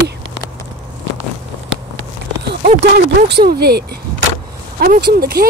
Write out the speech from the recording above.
Oh god, I broke some of it. I broke some of the cake.